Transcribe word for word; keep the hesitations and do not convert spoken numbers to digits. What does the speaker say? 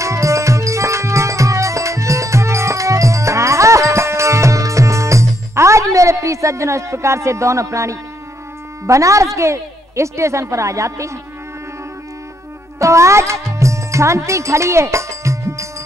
आज मेरे प्रिय सज्जनों इस प्रकार से दोनों प्राणी बनारस के स्टेशन पर आ जाते हैं। तो आज शांति खड़ी है।